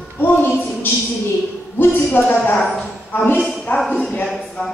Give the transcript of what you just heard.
Помните учителей, будьте благодарны, а мы всегда будем рядом с вами.